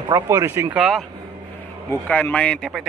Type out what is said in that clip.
Proper racing car, bukan main tepek.